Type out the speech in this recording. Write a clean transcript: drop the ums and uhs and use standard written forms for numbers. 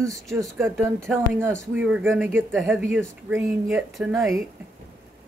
Just got done telling us we were going to get the heaviest rain yet tonight.